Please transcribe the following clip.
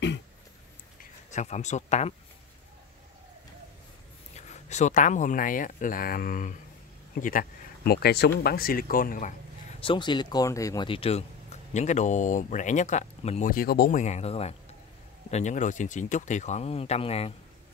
Sản phẩm số 8. Số 8 hôm nay á, là cái gì ta? Một cây súng bắn silicon các bạn. Súng silicon thì ngoài thị trường những cái đồ rẻ nhất á, mình mua chỉ có 40.000 thôi các bạn. Rồi những cái đồ xịn xịn chút thì khoảng 100.000.